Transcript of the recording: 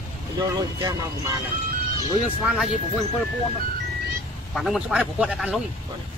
យកលុយផ្ទះមកប្រហែលដែរ? លុយនឹងស្មានថាជា6 7000 ប៉ណ្ណឹងមិនច្បាស់ទេ ព្រោះគាត់អត់កាន់លុយ។